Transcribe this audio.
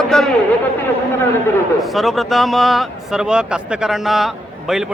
सर्वप्रथम सर्व कास्तकारांना बैल.